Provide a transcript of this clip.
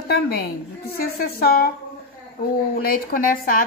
Também, não precisa ser só o leite condensado.